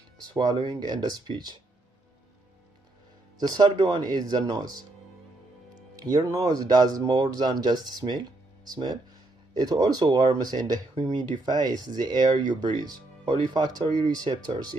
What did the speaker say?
Swallowing, and speech. The third one is the nose. Your nose does more than just smell. It also warms and humidifies the air you breathe. Olfactory receptors.